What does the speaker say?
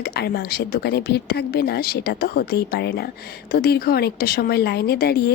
আর মাংসের দোকানে ভিড় থাকবে না সেটা তো হতেই পারে না। তো দীর্ঘ অনেকটা সময় লাইনে দাঁড়িয়ে।